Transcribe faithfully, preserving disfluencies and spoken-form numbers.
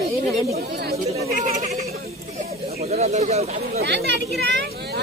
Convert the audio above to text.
இருங்க, வேண்டிக்க.